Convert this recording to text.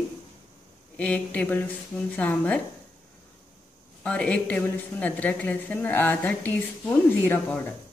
1 table spoon sambar और 1 table spoon अदरक लहसुन और आधा टीस्पून ज़ीरा पाउडर।